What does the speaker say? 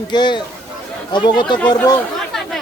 কে অবগত করব।